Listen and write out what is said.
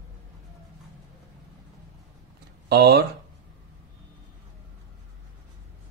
और।